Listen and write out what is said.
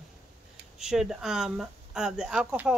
Should the alcohol